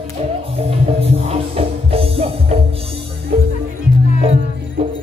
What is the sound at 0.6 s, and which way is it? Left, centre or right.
Music, right.